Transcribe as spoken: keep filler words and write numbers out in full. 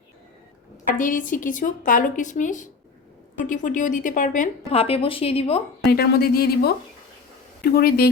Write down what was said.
আর দিয়ে দিচ্ছি কিছু কালো কিশমিশ, টুটি ফুটিও দিতে পারবেন। ভাপে বসিয়ে দিব। এটার মধ্যে দিয়ে দিব একটু করে।